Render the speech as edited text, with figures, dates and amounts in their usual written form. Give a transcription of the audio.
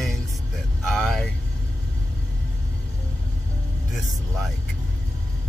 Things that I dislike.